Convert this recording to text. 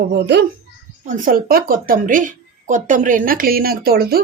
ಒಂದು ಸ್ವಲ್ಪ ಕೊತ್ತಂಬರಿಯನ್ನು ಕ್ಲೀನಾಗಿ ತೊಳೆದು.